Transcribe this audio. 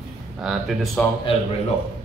To the song El Reloj.